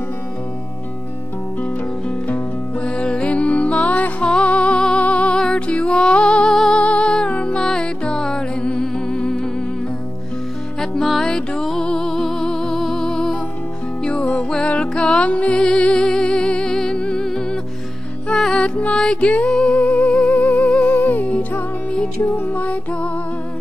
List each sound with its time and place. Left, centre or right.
1.6 s music: left; by 9.5 s centre
10.8 s music: centre
14.0 s music: left
22.2 s music: left